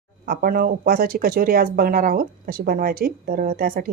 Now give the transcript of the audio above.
आपण उपवासाची कचोरी आज बघणार आहोत कशी बनवायची. तर त्यासाठी.